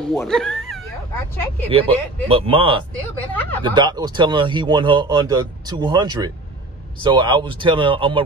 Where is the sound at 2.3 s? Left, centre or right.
Centre.